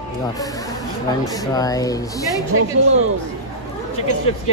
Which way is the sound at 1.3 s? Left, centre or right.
Centre.